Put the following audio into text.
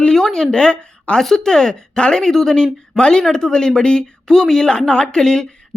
அபொல்லியோன் என்ற அசுத்த தலைமை தூதனின் வழி நடத்துதலின்படி பூமியில் அந்நாட்களில்.